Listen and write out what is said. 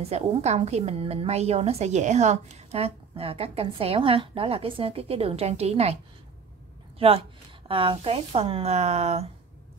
Sẽ uốn cong khi mình may vô nó sẽ dễ hơn ha. Cắt canh xéo ha, đó là cái đường trang trí này. Rồi cái phần.